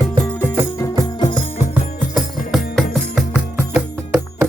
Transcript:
(no speech)